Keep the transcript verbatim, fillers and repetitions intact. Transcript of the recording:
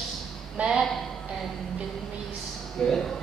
Math and Vietnamese. Good.